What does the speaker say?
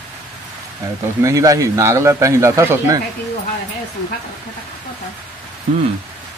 अरे तो उसने हिला ही, नाक ला तैं हिलाथस उसने।